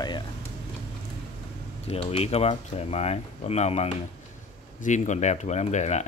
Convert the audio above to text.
Ạ. Hiểu ý các bác thoải mái, con nào bằng zin còn đẹp thì bọn em để lại.